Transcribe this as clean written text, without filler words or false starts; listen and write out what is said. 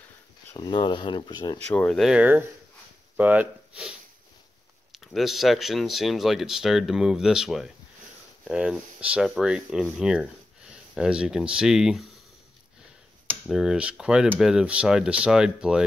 So I'm not 100% sure there, but this section seems like it started to move this way and separate in here. As you can see, there is quite a bit of side-to-side play.